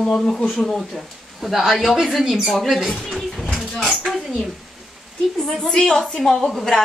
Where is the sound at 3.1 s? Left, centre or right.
Centre.